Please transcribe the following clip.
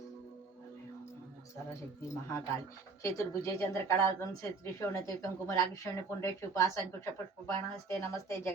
సర్వశక్తి మహాకాళి చతుర్భుజే చంద్రకళాతం త్రిశోణతే కుంకుమ రాక్షణి పుండేక్షు పాసంకుశ పుష్పబాణహస్తే నమస్తే.